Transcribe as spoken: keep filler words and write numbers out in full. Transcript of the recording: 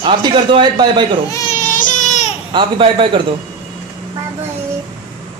आप भी कर दो आयत, बाय बाय करो, आप भी बाय बाय कर दो। Bye bye.